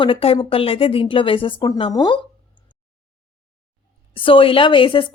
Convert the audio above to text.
మునక్కాయ ముక్కలను అయితే దీంట్లో వేసేసుకుంటున్నాము. సో ఇలా.